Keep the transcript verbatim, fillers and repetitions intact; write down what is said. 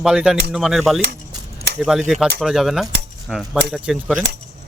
বালিটা নিম্নমানের বালি, এই বালি দিয়ে কাজ করা যাবে না। হ্যাঁ। বালিটা চেঞ্জ করেন।